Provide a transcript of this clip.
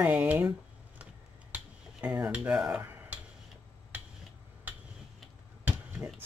Rain, and it's